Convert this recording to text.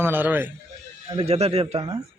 160 అంటే జత ఎట్లా చెప్తానా?